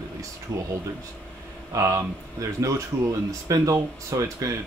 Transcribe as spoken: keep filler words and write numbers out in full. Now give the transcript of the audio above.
Release the tool holders. Um, there's no tool in the spindle, so it's going to